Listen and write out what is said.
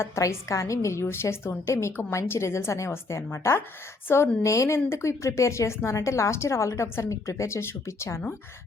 Thrice కానీ మీరు use చేస్తూ ఉంటే మీకు మంచి రిజల్ట్స్ అనేవి వస్తాయి అన్నమాట. సో నేను ఎందుకు ప్రిపేర్ చేస్తున్నానంటే, last year already ఒకసారి మీకు ప్రిపేర్ చేసి చూపించాను.